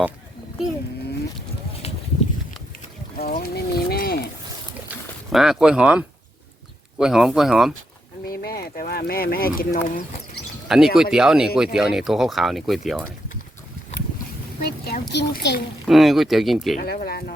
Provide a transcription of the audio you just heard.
อก อ๋อไม่มีแม่ มากล้วยหอม กล้วยหอมกล้วยหอม มันมีแม่แต่ว่าแม่ไม่ให้กินนม อันนี้ก๋วยเตี๋ยวนี่ก๋วยเตี๋ยวนี่ตัวขาวๆนี่ก๋วยเตี๋ยวนี่ ก๋วยเตี๋ยวกินเก่ง อืมก๋วยเตี๋ยวกินเก่ง แล้วเวลานอน